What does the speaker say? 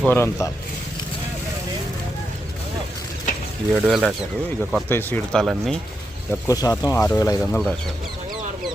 41 తాల్ 7,000 రాశారు. ఇక కొత్త సీడ్ తాళన్నీ ఎక్కువ శాతం 6,500 రాశారు.